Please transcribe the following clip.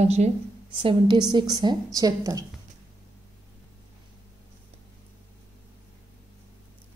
ये 76 है, 76।